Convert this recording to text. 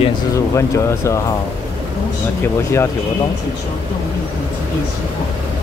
点45分9月22号，我们铁博西到铁博东。检修动力和机电系统。